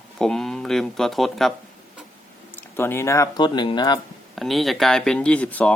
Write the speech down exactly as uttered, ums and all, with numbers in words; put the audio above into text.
ผมลืมตัวทดครับ ตัวนี้นะครับทดหนึ่งนะครับ อันนี้จะกลายเป็น ยี่สิบสอง